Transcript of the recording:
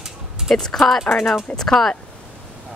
It's caught, Arno. It's caught.